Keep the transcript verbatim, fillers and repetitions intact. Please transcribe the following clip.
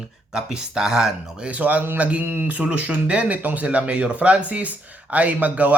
kapistahan. Okay? So ang naging solusyon din nitong sila Mayor Francis ay maggawa